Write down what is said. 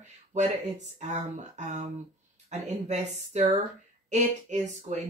whether it's an investor, it is going